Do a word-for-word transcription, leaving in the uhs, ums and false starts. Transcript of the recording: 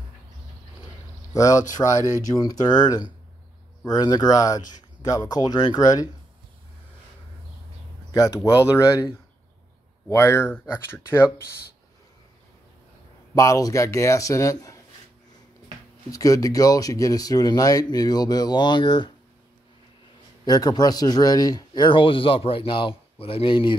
Well, it's Friday, June third, and we're in the garage. Got my cold drink ready. Got the welder ready. Wire, extra tips. Bottle's got gas in it. It's good to go. Should get us through tonight, maybe a little bit longer. Air compressor's ready. Air hose is up right now, but I may need it.